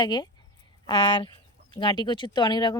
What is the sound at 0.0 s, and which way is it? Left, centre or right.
Speech, centre.